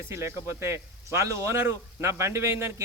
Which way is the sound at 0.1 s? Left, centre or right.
Right.